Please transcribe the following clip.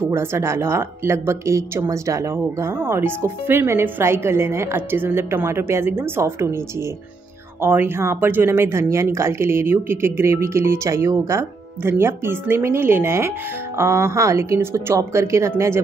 थोड़ा सा डाला, लगभग 1 चम्मच डाला होगा। और इसको फिर मैंने फ्राई कर लेना है अच्छे से, मतलब टमाटर प्याज एकदम सॉफ्ट होनी चाहिए। और यहाँ पर जो है ना मैं धनिया निकाल के ले रही हूँ क्योंकि ग्रेवी के लिए चाहिए होगा। धनिया पीसने में नहीं लेना है, हाँ, लेकिन उसको चॉप करके रखना है। जब